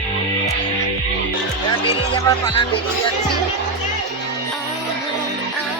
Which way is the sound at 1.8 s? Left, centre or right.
Centre.